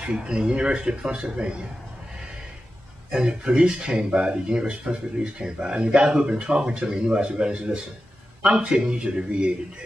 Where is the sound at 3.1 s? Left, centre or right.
Centre.